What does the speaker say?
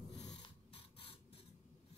(no speech)